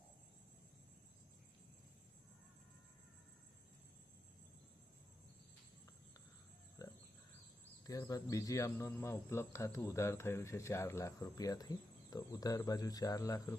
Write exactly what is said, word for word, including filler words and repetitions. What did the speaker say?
ત્યારબાદ બીજી આમનોંધમાં ઉપલબ્ધ ખાતું ઉધાર થયું છે ચાર લાખ રૂપિયાથી, તો ઉધાર બાજુ ચાર લાખ.